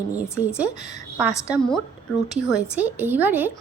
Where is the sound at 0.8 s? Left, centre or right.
Right.